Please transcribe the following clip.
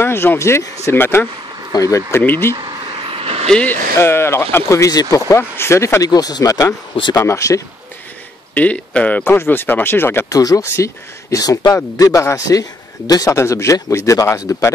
Janvier, c'est le matin, enfin, il doit être près de midi. Et alors improvisé pourquoi? Je suis allé faire des courses ce matin au supermarché. Et quand je vais au supermarché, je regarde toujours si ils ne se sont pas débarrassés de certains objets. Bon, ils se débarrassent de palettes.